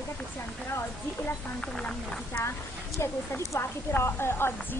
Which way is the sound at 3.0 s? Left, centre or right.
Left.